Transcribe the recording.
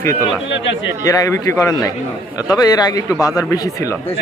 তোলা, এর আগে বিক্রি করেন নাই? তবে এর আগে একটু বাজার বেশি ছিল।